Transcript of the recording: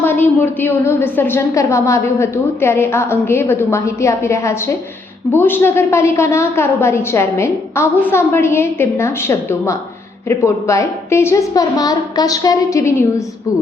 માની મૂર્તિઓનું વિસર્જન કરવામાં આવ્યું હતું. ત્યારે આ અંગે વધુ માહિતી આપી રહ્યા છે ભુજ નગરપાલિકાના કારોબારી ચેરમેન. આવો સાંભળીએ તેમના શબ્દોમાં. Report by Tejas Parmar, Kashkari TV news, Bhuj.